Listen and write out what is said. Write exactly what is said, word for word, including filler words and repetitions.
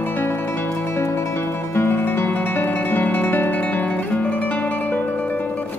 (no speech)